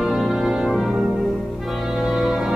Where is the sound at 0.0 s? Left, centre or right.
Centre.